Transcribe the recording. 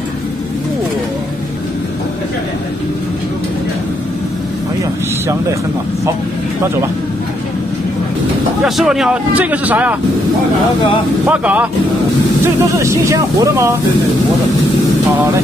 哇！哎呀，香得很呐！好，端走吧。呀，师傅你好，这个是啥呀？花蛤。花蛤，这个都是新鲜活的吗？对对，活的。好嘞。